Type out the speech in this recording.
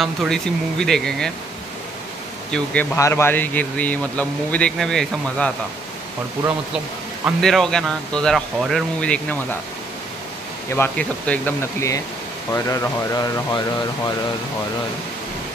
हम थोड़ी सी मूवी देखेंगे क्योंकि बाहर बारिश गिर रही है, मतलब मूवी देखने में ऐसा मज़ा आता और पूरा मतलब अंधेरा हो गया ना तो ज़रा हॉरर मूवी देखने मज़ा आता। ये बाकी सब तो एकदम नकली है, horror horror horror horror horror.